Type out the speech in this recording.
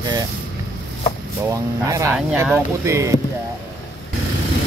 Kayak bawang merah, bawang putih. Iya.